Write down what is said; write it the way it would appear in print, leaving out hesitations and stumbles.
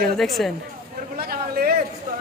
দেখছেন।